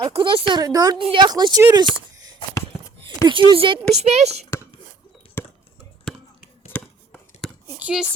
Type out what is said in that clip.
Arkadaşlar 400 yaklaşıyoruz. 275. 200.